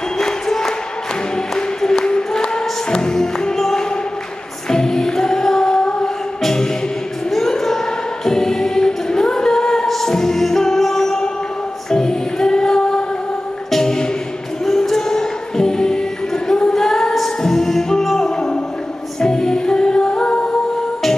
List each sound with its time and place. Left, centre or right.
0.2 s music: centre
1.8 s music: centre
8.3 s singing: centre
9.8 s music: centre
16.4 s singing: left
16.7 s music: centre